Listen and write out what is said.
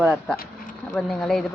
വളർത്താം. അപ്പം നിങ്ങളിത്.